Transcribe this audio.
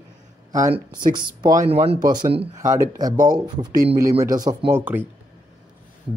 and 6.1% had it above 15 millimeters of mercury.